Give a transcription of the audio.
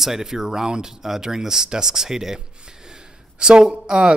If you're around during this desk's heyday. So